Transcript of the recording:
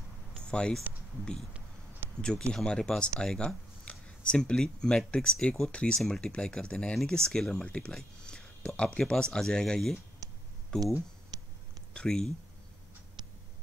5 b, जो कि हमारे पास आएगा simply matrix A को 3 से मल्टीप्लाई कर देना, यानी कि स्केलर मल्टीप्लाई। तो आपके पास आ जाएगा ये 2 3।